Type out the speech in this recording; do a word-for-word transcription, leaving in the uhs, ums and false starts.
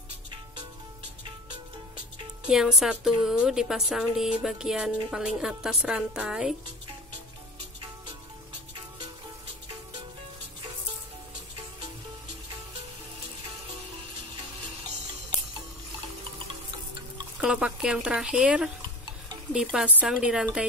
Yang satu dipasang di bagian paling atas rantai. Kelopak yang terakhir dipasang di rantai.